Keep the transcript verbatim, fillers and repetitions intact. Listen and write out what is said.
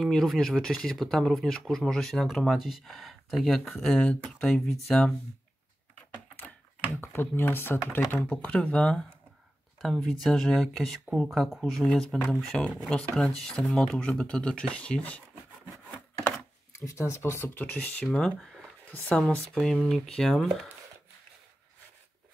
Nimi również wyczyścić, bo tam również kurz może się nagromadzić. Tak jak tutaj widzę, jak podniosę tutaj tą pokrywę, tam widzę, że jakaś kulka kurzu jest. Będę musiał rozkręcić ten moduł, żeby to doczyścić. I w ten sposób to czyścimy. To samo z pojemnikiem.